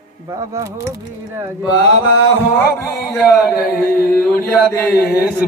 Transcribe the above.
बाबा हो बीरा। बाबा हो बीरा रही उड़िया देश।